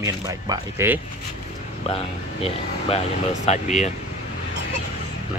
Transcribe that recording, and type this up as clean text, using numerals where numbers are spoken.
មានបែកបាក់អីទេបាទនេះបាទយើងមើលសាច់វា។